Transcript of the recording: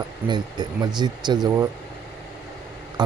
मस्जिदच्या जवळ.